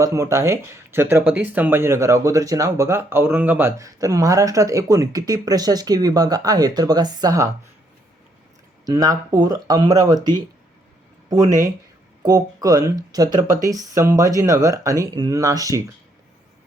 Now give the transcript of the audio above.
मोठा आहे छत्रपती संभाजीनगर. अगोदरचे नाव बघा औरंगाबाद. तर महाराष्ट्रात एकूण किती प्रशासकीय विभाग आहेत? तर बघा 6. नागपूर, अमरावती, पुणे, कोकण, छत्रपती संभाजीनगर आणि नाशिक.